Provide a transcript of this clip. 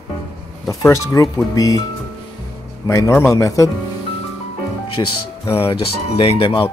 The first group would be my normal method, which is just laying them out.